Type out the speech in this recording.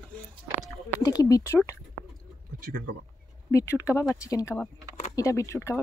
এটা কি beetroot chicken kebab, beetroot কাবাব আর chicken কাবাব। এটা বিটরুট কাবাব।